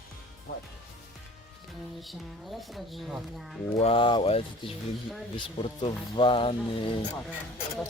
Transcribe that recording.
Wow, ale ty jesteś wysportowany.